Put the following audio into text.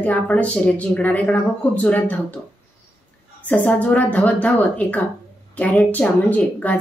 की आपणच शर्यत जिंकणार आहे, कारण आपण खूप जोरात धावतो. ससा जोरात धावत धावत एका कॅरेटच्या म्हणजे.